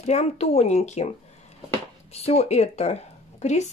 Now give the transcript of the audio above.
Прям тоненьким. Все это